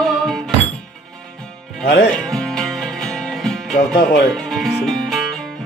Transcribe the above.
Erê. Kewta xwe.